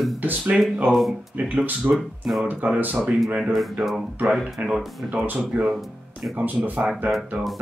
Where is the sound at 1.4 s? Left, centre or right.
Right.